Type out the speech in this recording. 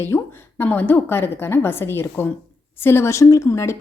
நம்ம வந்து உட்காரதுக்கான வசதி இருக்கும். சில வருஷங்களுக்கு முன்னாடி.